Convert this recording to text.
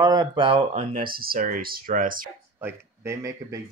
About unnecessary stress. Like they make a big